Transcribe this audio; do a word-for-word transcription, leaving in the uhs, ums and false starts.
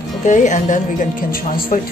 Okay, and then we can, can transfer it.